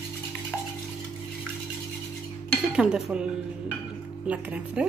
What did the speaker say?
كنضيفوا la crème fraîche.